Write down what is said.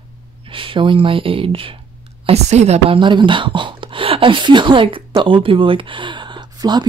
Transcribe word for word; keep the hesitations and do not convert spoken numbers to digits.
Showing my age. I say that, but I'm not even that old. I feel like the old people like floppy.